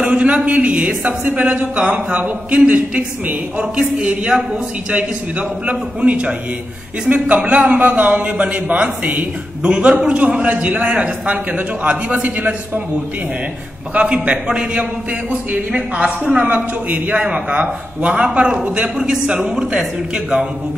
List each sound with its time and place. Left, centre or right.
0.0 s a man's voice: right
13.9 s a man's voice: right; by 20.4 s centre